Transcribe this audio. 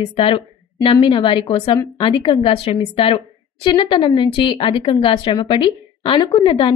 ఇస్తారు. నమ్మిన వారి కోసం అధికంగా శ్రమిస్తారు. చిన్నతనం నుంచి అధికంగా శ్రమపడి అనుకున్న దాన్ని